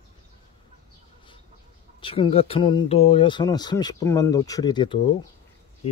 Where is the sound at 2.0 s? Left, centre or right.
Centre.